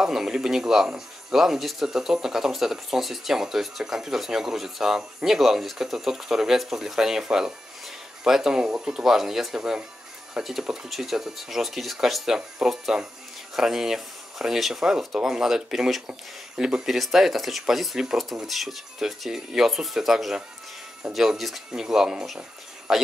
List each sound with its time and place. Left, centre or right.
0.0 s speech: centre